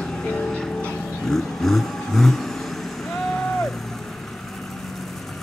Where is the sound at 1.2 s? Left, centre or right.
Centre.